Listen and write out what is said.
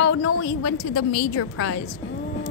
Oh no, he went to the major prize.